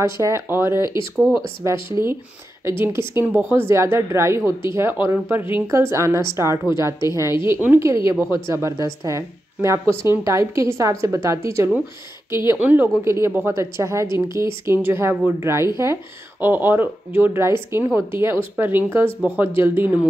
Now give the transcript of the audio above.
है और इसको स्पेशली जिनकी स्किन बहुत ज़्यादा ड्राई होती है और उन पर रिंकल्स आना स्टार्ट हो जाते हैं, ये उनके लिए बहुत ज़बरदस्त है। मैं आपको स्किन टाइप के हिसाब से बताती चलूँ कि ये उन लोगों के लिए बहुत अच्छा है जिनकी स्किन जो है वो ड्राई है और जो ड्राई स्किन होती है उस पर रिंकल्स बहुत जल्दी।